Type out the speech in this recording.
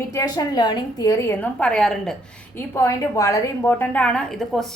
Imitation learning theory എന്നും പറയാറുണ്ട്. ഈ പോയിന്റ് വളരെ ഇമ്പോർട്ടന്റ് ആണ്. ഇത്.